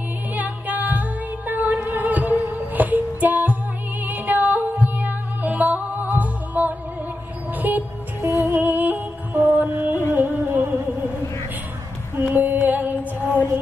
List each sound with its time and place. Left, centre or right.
0.3 s music: right
12.2 s female singing: right